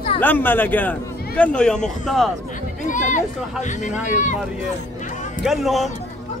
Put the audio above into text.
لما لقاه قال له يا مختار انت ليش رحلت من هاي القرية؟ قال لهم.